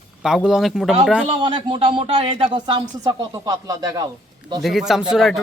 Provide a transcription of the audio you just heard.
পাগুলো অনেক মোটা মোটা। পাগুলো অনেক মোটা মোটা। এই দেখো চামচুচা কত পাতলা, দেখাও। দেখি চামচুরা একটু।